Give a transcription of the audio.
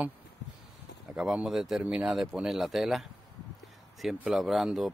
Acabamos de terminar de poner la tela, siempre labrando.